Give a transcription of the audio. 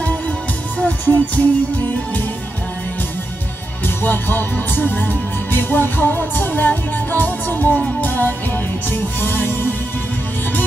煞天真假的爱，逼我吐出来，逼我吐出来，吐出满腹的情怀。